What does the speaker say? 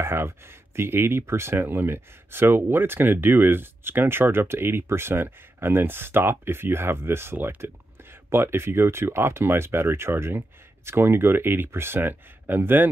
I have the 80% limit. So what it's going to do is it's going to charge up to 80% and then stop if you have this selected. But if you go to optimize battery charging, it's going to go to 80% and then